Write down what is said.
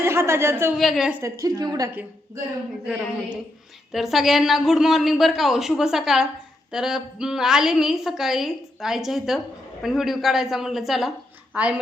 हाताच्या चव वेगळ्या असतात. खिडकी उघडा की. गरम. गरम होते. तर सगळ्यांना गुड मॉर्निंग बरं का हो, शुभ सकाळ. तर आले मी सकाळी आईच्या इथं, पण व्हिडिओ काढायचा म्हणलं चला आई.